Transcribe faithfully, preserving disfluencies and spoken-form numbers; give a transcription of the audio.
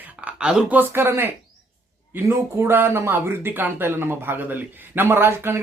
ಅದಕ್ಕೋಸ್ಕರನೇ ಇನ್ನೂ ಕೂಡ ನಮ್ಮ ಅಭಿವೃದ್ಧಿ ಕಾಣ್ತಾ ಇಲ್ಲ ನಮ್ಮ ಭಾಗದಲ್ಲಿ. ನಮ್ಮ ರಾಜಕಾರಣಿ.